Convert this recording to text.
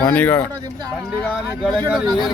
బండి కానీ గడ కానీ.